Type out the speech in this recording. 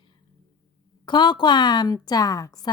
ข้อความจาก